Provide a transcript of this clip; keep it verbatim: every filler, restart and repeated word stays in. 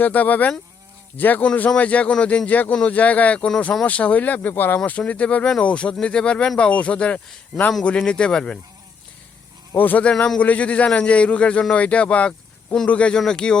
পাবেন। যে কোনো সময়, যে কোনো দিন, যে কোনো জায়গায় কোনো সমস্যা হইলে আপনি পরামর্শ নিতে পারবেন, ঔষধ নিতে পারবেন বা ঔষধের নামগুলি নিতে পারবেন। ঔষধের নামগুলি যদি জানেন যে এই রোগের জন্য এটা বা কোন রোগের জন্য কী।